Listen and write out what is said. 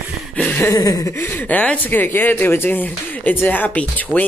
That's gonna get it. It's a happy twin.